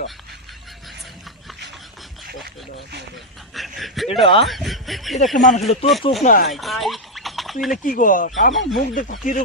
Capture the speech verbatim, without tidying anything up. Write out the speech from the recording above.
এটা এটা একটা মানুষ হলো, তোর চোখ নাই, তুই এলে কি কর? আমার মুখ দেখ কি।